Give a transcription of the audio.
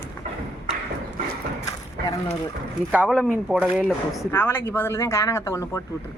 200. நீ கவலை மீன் போடவே இல்லை கொசு. கவலைக்கு பதில் தான் காணங்கத்தை ஒன்று போட்டு விட்டுருக்கு.